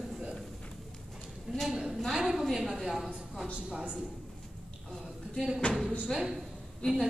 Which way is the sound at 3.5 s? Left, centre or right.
Right.